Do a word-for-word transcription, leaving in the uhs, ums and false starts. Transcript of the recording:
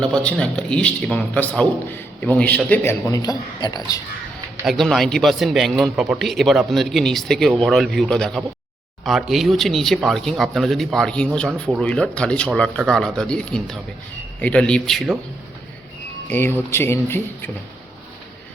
পাচ্ছেন একটা ইস্ট এবং একটা সাউথ এবং এর সাথে ব্যালকনিটা অ্যাটাচ। একদম ninety percent bank loan property. এবার আপনাদেরকে নিচ থেকে ওভারঅল ভিউটা দেখাবো। আর এই হচ্ছে নিচে পার্কিং। আপনারা যদি পার্কিংও চান ফোর হুইলার, তাহলে ছ লাখ টাকা আলাদা দিয়ে কিনতে হবে। এটা লিফট ছিল, এই হচ্ছে এন্ট্রি। চলুন।